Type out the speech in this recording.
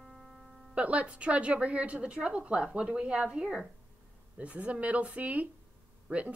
But let's trudge over here to the treble clef. What do we have here? This is a middle C written